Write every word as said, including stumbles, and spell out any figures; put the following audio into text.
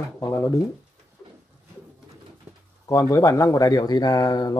hoặc là nó đứng. Còn với bản năng của đà điểu thì là nó.